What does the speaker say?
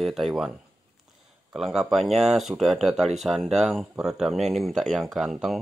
Taiwan. Kelengkapannya sudah ada tali sandang, peredamnya ini minta yang ganteng.